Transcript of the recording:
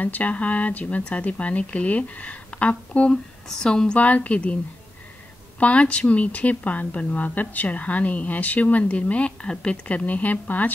चाहा जीवन साथी पाने के लिए आपको सोमवार के दिन 5 मीठे पान बनवाकर चढ़ाने हैं, शिव मंदिर में अर्पित करने हैं। 5।